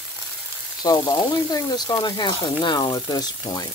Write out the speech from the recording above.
So the only thing that's going to happen now at this point